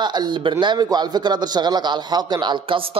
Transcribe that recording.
البرنامج. وعلى فكرة أقدر اشغلك على الحاقن، على الكاستر.